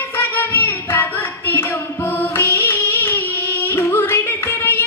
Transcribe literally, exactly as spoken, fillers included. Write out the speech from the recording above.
സകമിൽ പകുത്തിടും പൂവി. ഊറിട്.